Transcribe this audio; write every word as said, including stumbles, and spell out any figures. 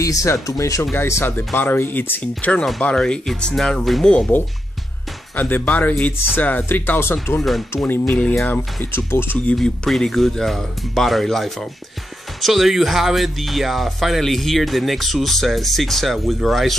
Is uh, to mention, guys, uh, the battery, it's internal battery, it's not removable, and the battery, it's uh, three thousand two hundred twenty milliamp. It's supposed to give you pretty good uh, battery life. Um. So there you have it. The uh, finally here, the Nexus uh, six uh, with Verizon.